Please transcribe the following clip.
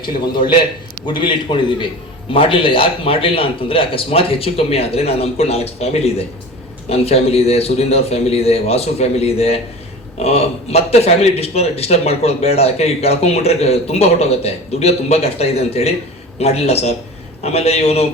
Actually ಒಂದು ಒಳ್ಳೆ good will ಇಟ್ಕೊಂಡಿದ್ದೀವಿ. ಮಾಡಲಿಲ್ಲ. ಯಾಕೆ ಮಾಡಲಿಲ್ಲ ಅಂತಂದರೆ, ಅಕಸ್ಮಾತ್ ಹೆಚ್ಚು ಕಮ್ಮಿ ಆದರೆ ನಾನು ನಂಬ್ಕೊಂಡು ನಾಲ್ಕು ಫ್ಯಾಮಿಲಿ ಇದೆ. ನನ್ನ ಫ್ಯಾಮಿಲಿ ಇದೆ, ಸುರೇಂದ್ರ ಅವ್ರ ಫ್ಯಾಮಿಲಿ ಇದೆ, ವಾಸು ಫ್ಯಾಮಿಲಿ ಇದೆ. ಮತ್ತೆ ಫ್ಯಾಮಿಲಿ ಡಿಸ್ಟರ್ಬ್ ಮಾಡ್ಕೊಳ್ಳೋದು ಬೇಡ, ಯಾಕೆ ಈಗ ಕಳ್ಕೊಂಬಿಟ್ರೆ ತುಂಬ ಹೊಟ್ಟೋಗುತ್ತೆ, ದುಡಿಯೋದು ತುಂಬ ಕಷ್ಟ ಇದೆ ಅಂತೇಳಿ ಮಾಡಲಿಲ್ಲ ಸರ್. ಆಮೇಲೆ ಇವನು.